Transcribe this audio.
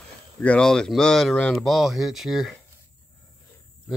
We got all this mud around the ball hitch here.